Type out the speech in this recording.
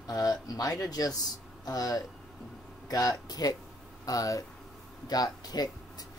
Might have just got kicked.